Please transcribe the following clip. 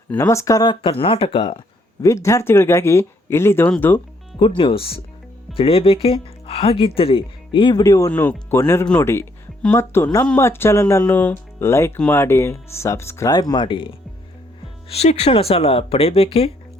ನಮಸ್ಕಾರ ಕರ್ನಾಟಕ ವಿದ್ಯಾರ್ಥಿಗಳಿಗಾಗಿ ಇಲ್ಲಿದೆ ಒಂದು ಗುಡ್ ನ್ಯೂಸ್. ತಿಳಿಯಬೇಕೇ? ಹಾಗಿದ್ದರೆ ಈ ವಿಡಿಯೋವನ್ನು ಕೊನೆವರೆಗೂ ನೋಡಿ ಮತ್ತು ನಮ್ಮ ಚಾನಲನ್ನು ಲೈಕ್ ಮಾಡಿ, ಸಬ್ಸ್ಕ್ರೈಬ್ ಮಾಡಿ. ಶಿಕ್ಷಣ ಸಾಲ ಪಡೆಯಬೇಕೇ?